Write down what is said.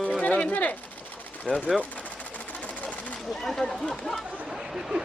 괜찮아, 괜찮아. 안녕하세요.